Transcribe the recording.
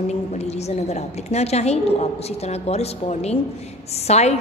वाली रीज़न अगर आप लिखना चाहें तो आप उसी तरह कॉरस्पॉन्डिंग साइड।